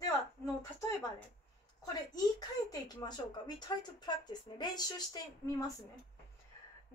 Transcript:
では、例えばね、これ言い換えていきましょうか。We try to practice ね。練習してみますね。